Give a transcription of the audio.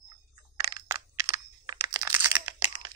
(no speech)